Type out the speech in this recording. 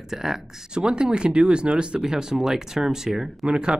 To x. So one thing we can do is notice that we have some like terms here. I'm going to copy